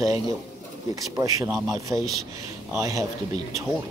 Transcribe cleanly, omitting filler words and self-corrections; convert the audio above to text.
Saying it, the expression on my face, I have to be totally.